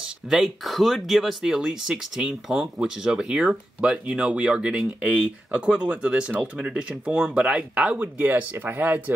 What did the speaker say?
They could give us the Elite 16 Punk, which is over here, but you know we are getting a equivalent to this in Ultimate Edition form, but I would guess if I had to